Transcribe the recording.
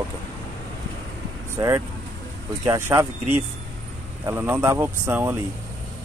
Certo? Porque a chave grifo, ela não dava opção ali.